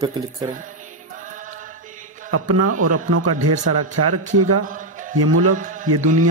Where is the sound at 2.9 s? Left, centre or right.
Right.